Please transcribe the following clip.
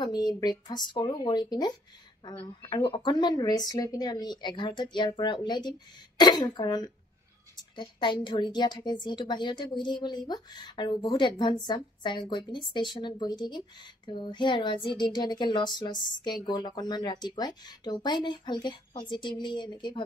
আমি ব্ৰেকফাষ্ট কৰোঁ, কৰি পিনে আৰু অকণমান ৰেষ্ট লৈ পিনে আমি 11টাত ইয়াৰ পৰা ওলাই দিম, কাৰণ টাইম ধৰি দিয়া থাকে যিহেতু বাহিৰতে বহি থাকিব লাগিব আৰু বহুত এডভান্স যাম, যাই গৈ পিনে ষ্টেচনত বহি থাকিম। তো সেই আৰু আজিৰ দিনটো এনেকৈ লছ লছকৈ গ'ল অকণমান ৰাতিপুৱাই। তো উপায় নাই, ভালকৈ পজিটিভলি এনেকৈ।